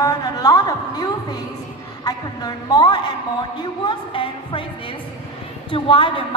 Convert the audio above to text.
A lot of new things. I could learn more and more new words and phrases to widen.